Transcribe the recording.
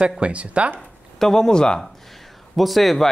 Sequência, tá? Então vamos lá. Você vai